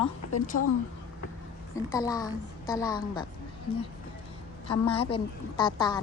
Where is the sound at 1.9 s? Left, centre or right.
Centre.